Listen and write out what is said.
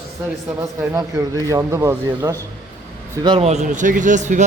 İster istemez kaynak gördü, yandı bazı yerler. Fiber macunu çekeceğiz. Fiber.